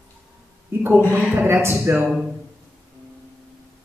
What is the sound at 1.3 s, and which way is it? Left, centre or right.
Speech, right.